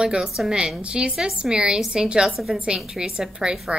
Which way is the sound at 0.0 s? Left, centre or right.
Centre.